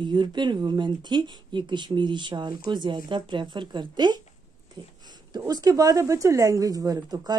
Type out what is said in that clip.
European women थी, ये कश्मीरी शाल को ज़्यादा प्रेफर करते थे। तो उसके बाद है बच्चों लैंग्वेज वर्क। तो कल।